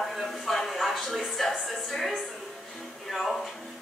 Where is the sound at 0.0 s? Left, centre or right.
Centre.